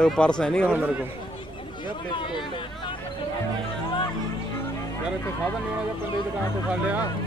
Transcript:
Purse है नहीं हूँ मेरे को। यार इतने साधन नहीं होना जब पिंडे दुकान तो फड़ लिया।